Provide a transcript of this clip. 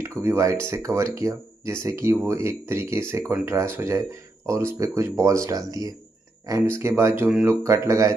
को भी वाइट से कवर किया, जिससे कि वो एक तरीके से कॉन्ट्रास्ट हो जाए, और उस पर कुछ बॉल्स डाल दिए। एंड उसके बाद जो हम लोग कट लगाए।